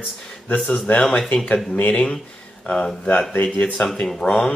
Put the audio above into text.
This is them, I think, admitting that they did something wrong.